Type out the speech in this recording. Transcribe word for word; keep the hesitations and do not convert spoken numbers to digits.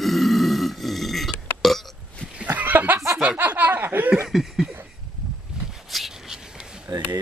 It just stuck. I hate.